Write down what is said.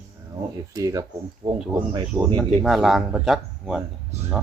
เอา FC ครับผม วงกลมให้ ศูนย์มันสิมาลางบ่จักงวดนี้เนาะ